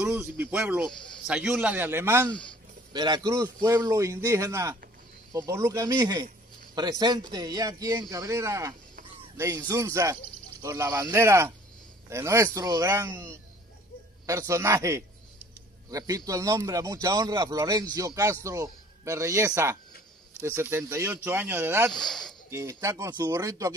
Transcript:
Veracruz y mi pueblo, Sayula de Alemán, Veracruz, pueblo indígena, Popoluca Mixe, presente ya aquí en Cabrera de Inzunza con la bandera de nuestro gran personaje. Repito el nombre a mucha honra, Florencio Castro Berrelleza, de 78 años de edad, que está con su burrito aquí.